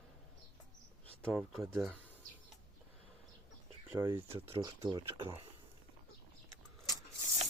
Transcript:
Вставка, де чіпляється трьохточка.